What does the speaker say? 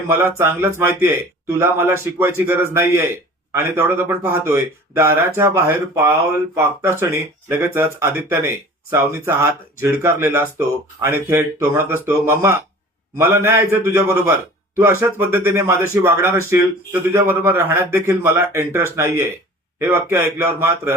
मला चांगलंच माहितीये, तुला मला शिकवायची गरज नाहीये. आणि तेवढंच आपण पाहतोय, दाराच्या बाहेर पाऊल पाकता क्षणी लगेचच आदित्यने सावनीचा हात झिडकारलेला असतो आणि थेट तो म्हणत असतो, मम्मा, मला नाही यायचं तुझ्या बरोबर. तू अशाच पद्धतीने माझ्याशी वागणार असशील तर तुझ्या बरोबर राहण्यात देखील मला इंटरेस्ट नाहीये. हे वाक्य ऐकल्यावर मात्र.